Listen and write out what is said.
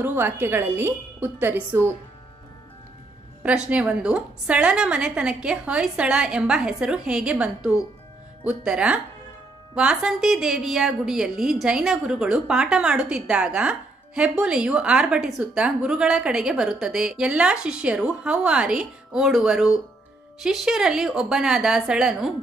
ವಾಕ್ಯಗಳಲ್ಲಿ ಉತ್ತರಿಸು. ಪ್ರಶ್ನೆ 1: ಸಳನ ಮನೆತನಕ್ಕೆ ಹೊಯ್ಸಳ ಎಂಬ ಹೆಸರು ಹೇಗೆ ಬಂತು? ಉತ್ತರ: ವಾಸಂತಿ ದೇವಿಯ ಗುಡಿಯಲ್ಲಿ ಜೈನ ಗುರುಗಳು ಪಾಠ ಮಾಡುತ್ತಿದ್ದಾಗ ಹೆಬ್ಬುಲಿಯು ಆರ್ಭಟಿಸುತ್ತಾ ಗುರುಗಳ ಕಡೆಗೆ ಬರುತ್ತದೆ. ಎಲ್ಲ ಶಿಷ್ಯರು ಹೌಹಾರಿ ಓಡುವರು. ಶಿಷ್ಯರಲ್ಲಿ ಒಬ್ಬನಾದ ಸಳನು.